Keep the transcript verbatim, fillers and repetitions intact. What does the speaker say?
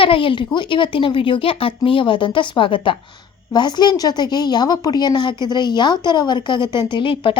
ಎಲ್ರಿಗೂ ಇವತ್ತಿನ ವಿಡಿಯೋಗೆ ಆತ್ಮೀಯವಾದಂಥ ಸ್ವಾಗತ. ವ್ಯಾಸ್ಲಿನ್ ಜೊತೆಗೆ ಯಾವ ಪುಡಿಯನ್ನು ಹಾಕಿದರೆ ಯಾವ ಥರ ವರ್ಕ್ ಆಗುತ್ತೆ ಅಂತೇಳಿ ಪಟ.